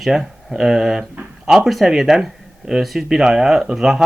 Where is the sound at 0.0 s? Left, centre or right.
Centre.